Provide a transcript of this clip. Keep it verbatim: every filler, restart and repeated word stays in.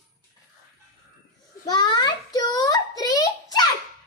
One, two, three, check.